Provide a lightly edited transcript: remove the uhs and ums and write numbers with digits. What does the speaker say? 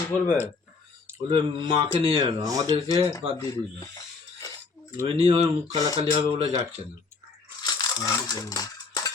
করবে, বলবে মাকে নিয়ে এলো, আমাদেরকে বাদ দিয়ে দিল। ওই নিয়ে ওই মুখ কালাকালি হবে বলে যাচ্ছে না।